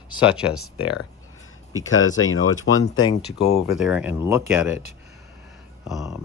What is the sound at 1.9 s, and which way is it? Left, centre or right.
Speech, left.